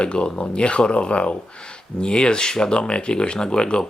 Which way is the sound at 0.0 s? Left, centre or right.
Left.